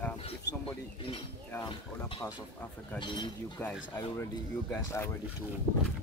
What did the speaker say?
If somebody in other parts of Africa, they need you guys, are you ready? You guys are ready to?